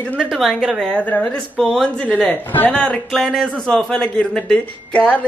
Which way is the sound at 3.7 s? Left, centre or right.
Centre.